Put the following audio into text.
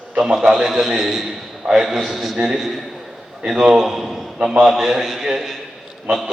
ತಮ್ಮ ಕಾಲೇಜಲ್ಲಿ ಆಯೋಜಿಸುತ್ತಿದ್ದೀರಿ. ಇದು ನಮ್ಮ ದೇಹಕ್ಕೆ ಮತ್ತು.